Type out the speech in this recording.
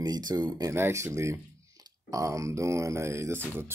Need to, and actually, I'm doing this is a